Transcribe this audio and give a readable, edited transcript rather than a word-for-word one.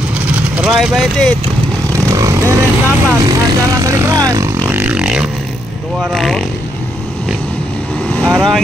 Ray Baitit. Terence Dapat, andyan lang sa likuran. Tuwa raw. Arang.